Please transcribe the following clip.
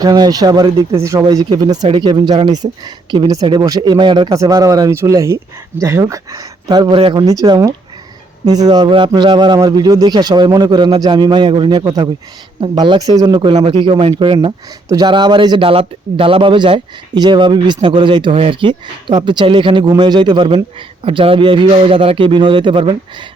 এখানে এসে আবার দেখতেছি সবাই যে কেবিনের সাইডে কেবিন যারা নিছে কেবিনের সাইডে বসে। এই মাইয়াটার কাছে বারবার আমি চলে আসি। যাই হোক, তারপরে এখন নিচে যাবো। নিচে যাওয়ার পরে আপনারা আবার আমার ভিডিও দেখে সবাই মনে করেন না যে আমি মাইয়া করে নিয়ে কথা কই, ভালো লাগছে এই জন্য কইলাম, আর কি কেউ মাইন্ড করেন না। তো যারা আবার এই যে ডালাভাবে যায়, এই যে এভাবে বিছনা করে যাইতে হয় আর কি। তো আপনি চাইলে এখানে ঘুমিয়ে যাইতে পারবেন, আর যারা ভিআইপি ভাবে যায় তারা কেবিনেও যেতে পারবেন।